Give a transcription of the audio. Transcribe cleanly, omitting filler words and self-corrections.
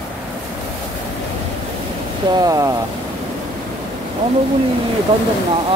자, 어느 분이 던졌나?